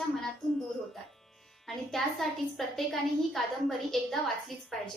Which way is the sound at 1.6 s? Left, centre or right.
Centre.